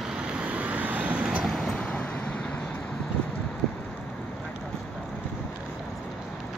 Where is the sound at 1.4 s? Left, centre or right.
Centre.